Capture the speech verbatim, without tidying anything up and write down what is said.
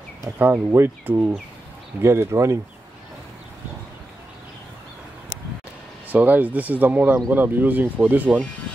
I can't wait to get it running. So guys, this is the motor I'm gonna be using for this one.